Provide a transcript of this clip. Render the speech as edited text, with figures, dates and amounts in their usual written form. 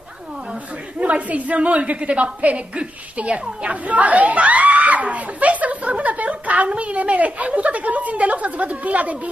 Oh, numai să-i zămulgă câteva pene gâștii ăștia. Vezi să nu-ți rămână peruca în mâinile mele, cu toate că nu țin deloc să-ți văd bila de.